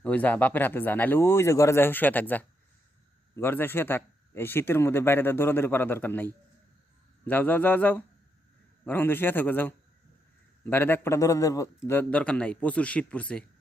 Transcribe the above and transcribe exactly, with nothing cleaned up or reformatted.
ওই যা বাপের হাতে যা, নাহলে ওই যে ঘরে যায় শুয়ে থাক, যা ঘরে যায় শুয়ে থাক। এই শীতের মধ্যে বাইরে দৌড়াদৌড়ি করা দরকার নাই। যাও যাও যাও যাও, ঘরের মধ্যে শুয়ে থাকো, যাও। বাইরে দেখ পটা দৌড়াদৌড়ি দরকার নাই, প্রচুর শীত পড়ছে।